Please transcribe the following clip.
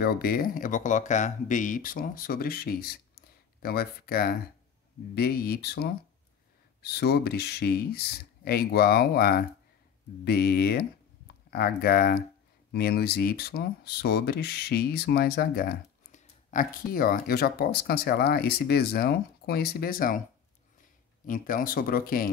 Ao B, eu vou colocar BY sobre X. Então, vai ficar BY sobre X é igual a B, H menos Y sobre X mais H. Aqui, ó, eu já posso cancelar esse Bzão com esse Bzão. Então, sobrou quem?